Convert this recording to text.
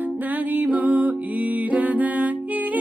何もいらない。